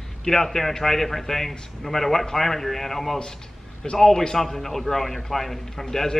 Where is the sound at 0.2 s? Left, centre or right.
Centre.